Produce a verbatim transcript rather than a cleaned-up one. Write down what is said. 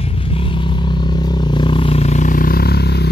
(no speech)